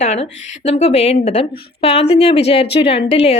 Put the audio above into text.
നമുക്ക് വേണ്ടത്. അപ്പോൾ ആദ്യം ഞാൻ വിചാരിച്ചു 2 ലെയർ.